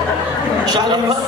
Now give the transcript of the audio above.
Charlemagne.